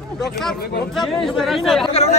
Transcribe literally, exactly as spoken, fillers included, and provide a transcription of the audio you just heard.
Doctor Saheb, doctor Saheb.